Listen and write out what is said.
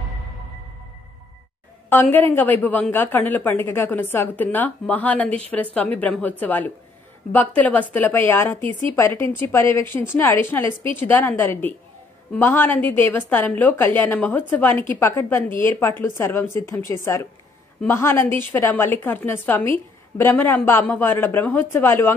అంగరంగ వైభవంగా కన్నుల పండుగగా కొనసాగుతున్న మహానందీశ్వర స్వామి బ్రహ్మోత్సవాలు. భక్తుల వసతులపై ఆరా తీసి పర్యటించి పర్యవేక్షించిన అడిషనల్ ఎస్పీ చిదానందారెడ్డి. మహానంది దేవస్థానంలో కళ్యాణ మహోత్సవానికి పకడ్బందీ ఏర్పాట్లు సర్వం సిద్ధం చేశారు. మహానందీశ్వర మల్లికార్జున స్వామి, భ్రమరాంబ అమ్మవారుల బ్రహ్మోత్సవాలు.